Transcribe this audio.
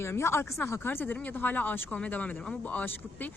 Ya arkasına hakaret ederim ya da hala aşık olmaya devam ederim. Ama bu aşıklık değil.